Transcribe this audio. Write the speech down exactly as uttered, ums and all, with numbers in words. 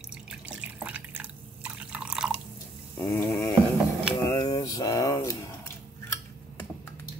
Mm, sound.